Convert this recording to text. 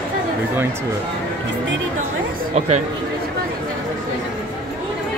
We're going to a... It's $30. Okay.